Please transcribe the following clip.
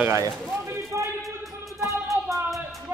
Rijden.